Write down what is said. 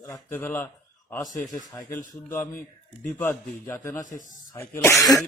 রাত্রেবেলা আসে, সে সাইকেল শুদ্ধ আমি ডিপার দিই, যাতে না সে সাইকেল।